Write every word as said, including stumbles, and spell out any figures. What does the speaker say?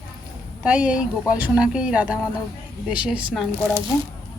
তাই এই গোপাল সোনাকেই রাধা মাধব বেশে স্নান করাবো।